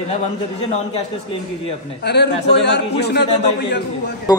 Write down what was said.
बंद कर दीजिए, non cashless claim कीजिए अपने। अरे रुको यार, पूछना तो दो भैया को हुआ क्या? तो।